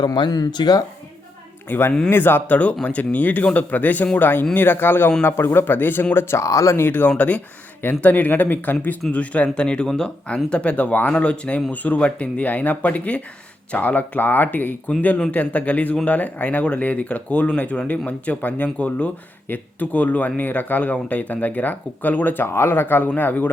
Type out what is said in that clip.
మంచిగా ఇవన్నీ జాస్తాడు. మంచి నీట్గా ఉంటుంది ప్రదేశం కూడా. ఇన్ని రకాలుగా ఉన్నప్పుడు కూడా ప్రదేశం కూడా చాలా నీట్గా ఉంటుంది. ఎంత నీట్గా అంటే మీకు కనిపిస్తుంది చూసిరా ఎంత నీట్గా ఉందో. అంత పెద్ద వానలు వచ్చినాయి, ముసురు పట్టింది, అయినప్పటికీ చాలా క్లారిటీగా. ఈ కుందేళ్ళు ఉంటే ఎంత గలీజ్గా ఉండాలి, అయినా కూడా లేదు. ఇక్కడ కోళ్ళు ఉన్నాయి చూడండి, మంచిగా పందెం కోళ్ళు, ఎత్తు కోళ్ళు అన్ని రకాలుగా ఉంటాయి తన దగ్గర. కుక్కలు కూడా చాలా రకాలుగా ఉన్నాయి, అవి కూడా.